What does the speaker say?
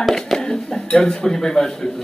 Я до сих пор не понимаю, что это.